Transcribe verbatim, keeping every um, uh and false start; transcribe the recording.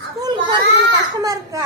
ஸ்கூலுக்கு போறதுக்கு கஷ்டமா இருக்கா?